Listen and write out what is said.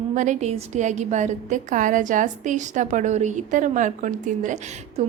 ತುಂಬಾ ಟೇಸ್ಟಿಯಾಗಿ ಬರುತ್ತೆ. ಖಾರ ಜಾಸ್ತಿ ಇಷ್ಟಪಡೋರು ಈ ಥರ ಮಾಡ್ಕೊಂಡು ತಿಂದರೆ.